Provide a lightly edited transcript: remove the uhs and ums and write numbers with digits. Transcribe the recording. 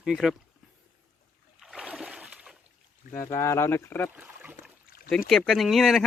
นี่ครับ ดาราเรานะครับ ถึงเก็บกันอย่างนี้เลยนะครั